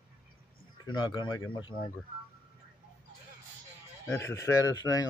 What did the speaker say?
She's not going to make it much longer. That's the saddest thing.